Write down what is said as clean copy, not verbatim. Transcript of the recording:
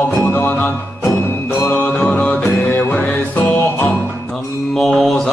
摩多南，嗡多罗多罗帝为梭哈，南无。